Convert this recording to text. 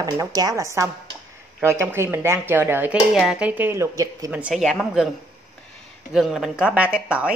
Mình nấu cháo là xong. Rồi trong khi mình đang chờ đợi cái luộc vịt thì mình sẽ giả mắm gừng. Gừng là mình có 3 tép tỏi.